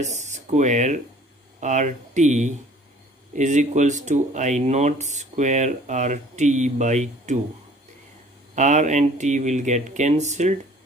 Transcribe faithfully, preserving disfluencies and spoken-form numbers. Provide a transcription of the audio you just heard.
Square R T is equals to I naught square R T by two. R and T will get cancelled.